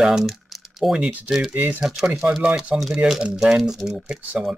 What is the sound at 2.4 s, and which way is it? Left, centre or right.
Speech, centre.